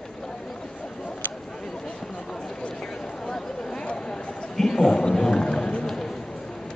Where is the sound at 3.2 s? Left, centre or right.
Centre.